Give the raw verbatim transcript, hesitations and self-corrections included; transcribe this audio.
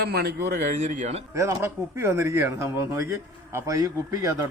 മണിക്കൂർ കഴിഞ്ഞിരിക്കുകയാണ്. ഇതേ നമ്മുടെ കുപ്പി വന്നിരിക്കുകയാണ് സംഭവം നോക്കി. അപ്പൊ ഈ കുപ്പിക്കകത്തോട്ട്.